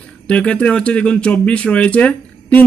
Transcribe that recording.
তো এক্ষেত্রে হচ্ছে দেখুন 24 রয়েছে 3।